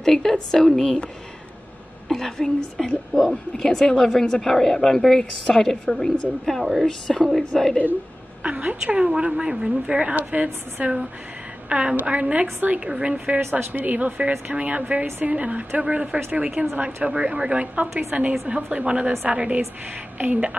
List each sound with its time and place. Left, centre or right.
0.0 s speech: centre
2.0 s speech: centre
6.6 s a woman's voice: centre
6.9 s speech: centre
8.4 s a woman's voice: right
10.1 s a woman's voice: right
12.8 s a woman's voice: centre
13.4 s a woman's voice: right